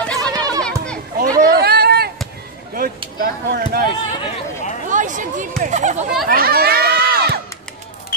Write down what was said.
Over. Good. Back corner, nice. Oh, you should deeper. Out, out, out.